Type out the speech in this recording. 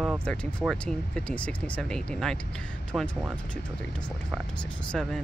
13, 14, 15, 16, 17, 18, 19, 20, 21, 22, 23, 24, 25, 26, 27.